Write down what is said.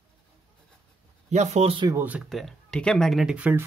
या फोर्स भी बोल सकते हैं, ठीक है, मैग्नेटिक फील्ड।